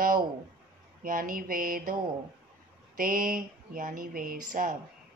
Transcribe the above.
यानी वे दो, ते यानी वे सब।